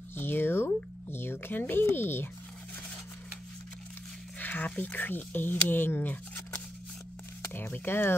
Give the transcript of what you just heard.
You can be. Happy creating. There we go.